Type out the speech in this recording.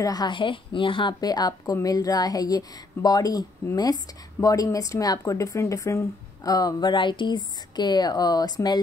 रहा है। यहाँ पे आपको मिल रहा है ये body mist. Body mist में आपको different different varieties के स्मेल।